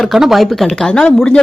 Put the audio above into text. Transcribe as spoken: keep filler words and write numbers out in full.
வாய்ப்புகள் இருக்கு. அதனால முடிஞ்ச.